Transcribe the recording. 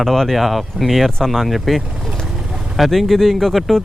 నడవాలి ఆ కొన్ని ఇయర్స్ అన్న అని చెప్పి. I think ఇది ఇంకొక 2